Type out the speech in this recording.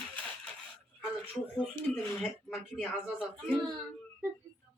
Hani çok olsun dedim, makineye az az atayım.